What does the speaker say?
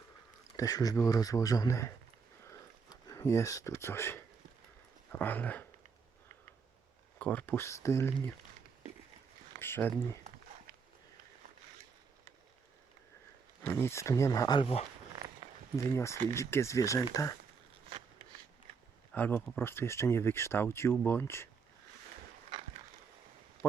Też już był rozłożony. Jest tu coś, ale korpus tylny, przedni. No nic tu nie ma, albo wyniosły dzikie zwierzęta, albo po prostu jeszcze nie wykształcił, bądź.